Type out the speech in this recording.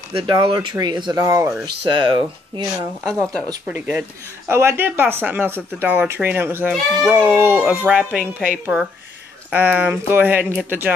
The Dollar Tree is $1, so, you know, I thought that was pretty good. Oh, I did buy something else at the Dollar Tree, and it was a roll of wrapping paper. Go ahead and get the junk.